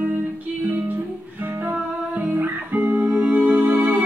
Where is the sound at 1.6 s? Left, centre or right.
Right.